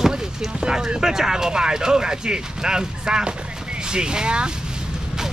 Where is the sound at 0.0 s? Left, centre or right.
Centre.